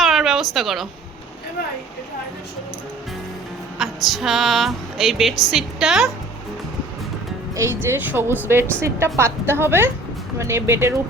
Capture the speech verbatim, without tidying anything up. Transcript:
খাওয়ার ব্যবস্থা করো। আচ্ছা, এই বেডশিটটা, এই যে সবুজ বেডশিটটা পাততে হবে, মানে বেডের।